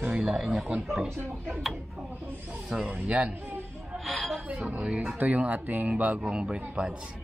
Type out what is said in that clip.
So, hilain niya konti. So, yan. So, ito yung ating bagong brake pads.